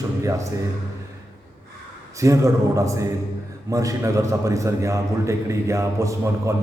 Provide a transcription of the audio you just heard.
शृंगी असेल, सिंहगड रोड असेल, महर्षीनगरचा परिसर घ्या, गुलटेकडी घ्या, पोस्टमन कॉलनी.